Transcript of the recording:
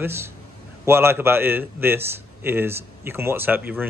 What I like about this is you can WhatsApp your room.